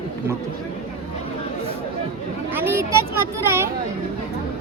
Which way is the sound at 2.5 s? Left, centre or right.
Centre.